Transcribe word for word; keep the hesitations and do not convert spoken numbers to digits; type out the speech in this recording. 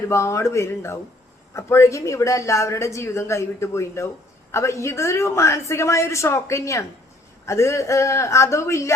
ഒരുപാട് പേരുണ്ടാവും. അപ്പോഴേക്കും ഇവിടെ എല്ലാവരുടെ ജീവിതം കൈവിട്ട് പോയിണ്ടാവും. അപ്പൊ ഇതൊരു മാനസികമായ ഒരു ഷോക്ക് തന്നെയാണ്. അത് അതും ഇല്ല.